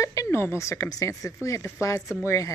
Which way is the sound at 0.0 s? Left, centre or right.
Left.